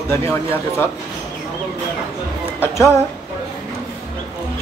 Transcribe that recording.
धनिया वनिया के साथ अच्छा है।